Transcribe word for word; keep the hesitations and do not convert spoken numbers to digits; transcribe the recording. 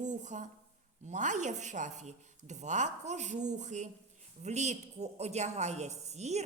Вуха. Має в шафі два кожухи. Влітку одягає сірий.